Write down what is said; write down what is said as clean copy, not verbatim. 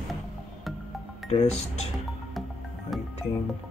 Test, I think.